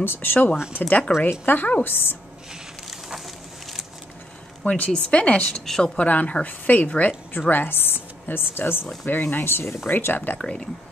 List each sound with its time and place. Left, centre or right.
0.0 s speech: left
0.7 s a woman's voice: left
2.9 s a sound: centre
4.6 s a woman's voice: left
5.9 s a woman's voice: left
7.3 s speech: left
9.0 s a woman's voice: left
9.5 s speech: left
9.8 s a woman's voice: left
10.4 s speech: centre